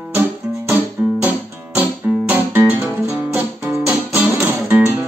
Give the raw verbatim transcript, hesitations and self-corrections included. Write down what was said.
(no speech)